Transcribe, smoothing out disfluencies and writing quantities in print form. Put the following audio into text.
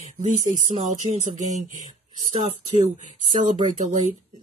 At least a small chance of getting stuff to celebrate the late.